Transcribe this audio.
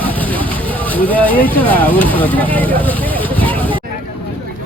उद्या यायचं ना उरफरतला.